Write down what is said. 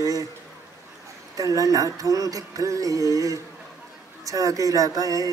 Dalan a·tong tekpile chage ra·bae.